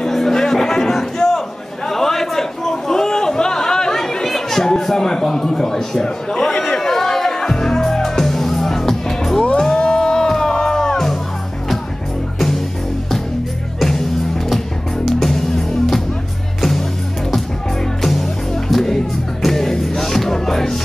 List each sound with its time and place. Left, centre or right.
0.0 s music: centre
1.9 s a sound: centre
6.8 s music: centre
12.4 s music: centre
13.7 s music: centre
15.0 s music: centre
18.0 s music: centre